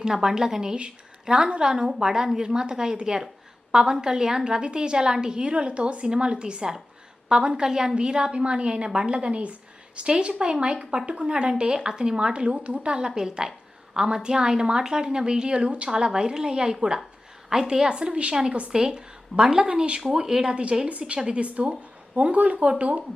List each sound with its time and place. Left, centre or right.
0.0 s a woman's voice: centre; by 18.7 s right
18.7 s a woman's voice: centre